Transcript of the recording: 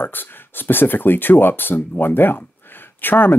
Specifically 2 ups and 1 down. Charm and